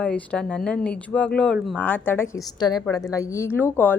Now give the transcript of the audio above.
ಇಷ್ಟ. ನನ್ನನ್ನು ನಿಜವಾಗ್ಲೂ ಅವಳು ಮಾತಾಡೋಕ್ಕೆ ಇಷ್ಟನೇ ಪಡೋದಿಲ್ಲ. ಈಗಲೂ ಕಾಲ್.